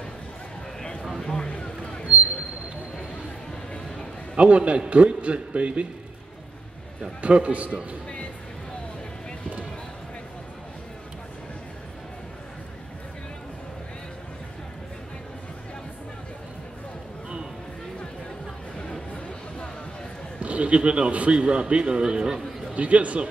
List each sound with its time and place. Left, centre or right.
1.2 s a sound: left
4.4 s a man's voice: right
7.2 s a man's voice: right
18.8 s a sound: left
20.3 s a man's voice: right; by 22.4 s centre
22.8 s a man's voice: right